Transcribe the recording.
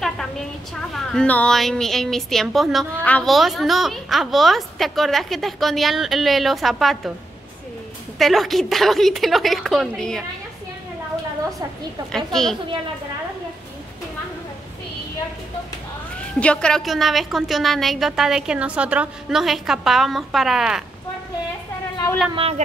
También echaba. No, en mis tiempos no. No, a vos no. Sí. A vos, ¿te acordás que te escondían los zapatos? Sí. Te los quitaban y te los escondían. En primer año sí, en el aula 2 aquí, tocó. Aquí. Solo subía las gradas y aquí. Sí, más no sé. Sí, aquí tocaba. Yo creo que una vez conté una anécdota de que nosotros nos escapábamos para... Porque esta era el aula más grande.